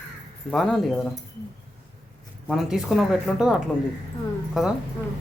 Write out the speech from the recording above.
బాగానే ఉంది కదరా, మనం తీసుకున్నప్పుడు ఎట్లుంటుందో అట్లుంది కదా.